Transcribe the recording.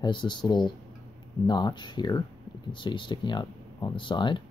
Has this little notch here, you can see sticking out on the side.